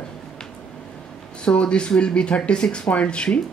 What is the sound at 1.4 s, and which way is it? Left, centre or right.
Speech, left.